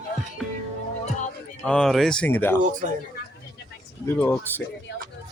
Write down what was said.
Racing ఇదా? ఇది Volkswagen.